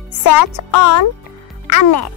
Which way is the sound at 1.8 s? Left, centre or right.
Left.